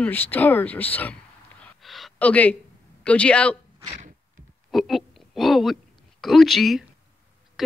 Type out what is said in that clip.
Stars or something. Okay, Goji out. Whoa, Goji?